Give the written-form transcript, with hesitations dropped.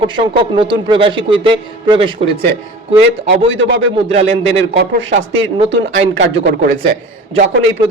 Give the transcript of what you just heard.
সংখ্যক নতুন প্রবাসী কুয়েতে প্রবেশ করেছে। কুয়েত অবৈধভাবে মুদ্রা লেনদেনের কঠোর শাস্তির নতুন আইন কার্যকর করেছে। যখন এই।